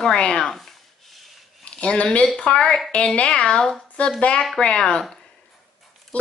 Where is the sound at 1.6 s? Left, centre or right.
Centre.